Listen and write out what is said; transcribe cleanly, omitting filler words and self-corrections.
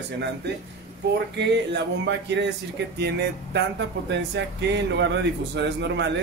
Impresionante, porque la bomba quiere decir que tiene tanta potencia que en lugar de difusores normales.